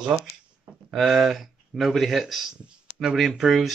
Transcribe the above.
Off. Nobody hits, nobody improves.